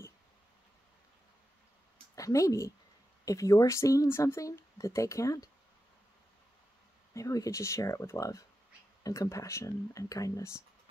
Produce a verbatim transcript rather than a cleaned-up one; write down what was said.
And maybe if you're seeing something that they can't, maybe we could just share it with love and compassion and kindness.